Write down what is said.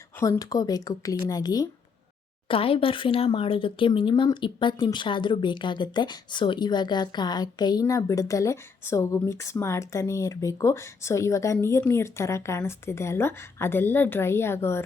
ಹೊಂದ್ಕೋಬೇಕು ಕ್ಲೀನಾಗಿ. ಕಾಯಿ ಬರ್ಫಿನ ಮಾಡೋದಕ್ಕೆ ಮಿನಿಮಮ್ 20 ನಿಮಿಷ ಆದರೂ ಬೇಕಾಗುತ್ತೆ. ಸೊ ಇವಾಗ ಕೈನ ಬಿಡ್ದಲೇ ಮಿಕ್ಸ್ ಮಾಡ್ತಾನೇ ಇರಬೇಕು. ಸೊ ಇವಾಗ ನೀರು ನೀರು ಥರ ಕಾಣಿಸ್ತಿದೆ ಅಲ್ವಾ, ಅದೆಲ್ಲ ಡ್ರೈ.